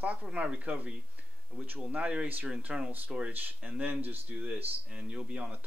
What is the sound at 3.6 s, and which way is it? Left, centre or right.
Speech, right.